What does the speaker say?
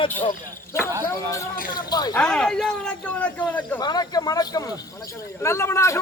ஐயா வணக்கம் வணக்கம் வணக்கம் வணக்கம் வணக்கம். நல்லவனாக.